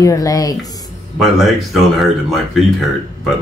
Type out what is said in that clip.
Your legs. My legs don't hurt and my feet hurt, but